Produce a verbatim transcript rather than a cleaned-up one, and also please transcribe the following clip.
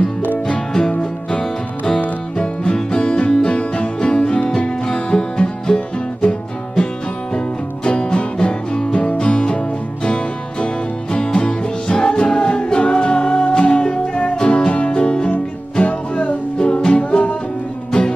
Shine a light and look at the world from the window.